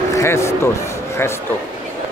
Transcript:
Restos, resto.